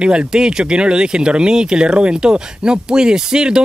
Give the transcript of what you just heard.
Arriba del techo, que no lo dejen dormir, que le roben todo. No puede ser.